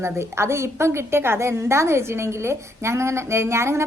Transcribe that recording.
അത് ഇപ്പം കിട്ടിയ കഥ എന്താന്ന് വെച്ചിട്ടുണ്ടെങ്കിൽ ഞാനിങ്ങനെ.